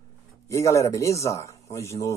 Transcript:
E aí galera, beleza? Nós de novo.